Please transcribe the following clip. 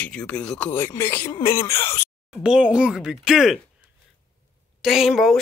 You be looking like Mickey Minnie Mouse. Boy, who can begin? Dang, bro.